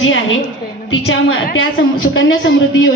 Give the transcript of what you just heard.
जी आहे तिच्या त्या सुकन्या समृद्धी.